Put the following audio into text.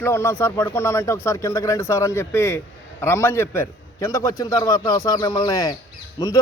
ఇంట్లో ఉన్నాను సార్, పడుకున్నానంటే ఒకసారి కిందకి రండి సార్ అని చెప్పి రమ్మని చెప్పారు. కిందకు వచ్చిన తర్వాత సార్ మిమ్మల్ని ముందు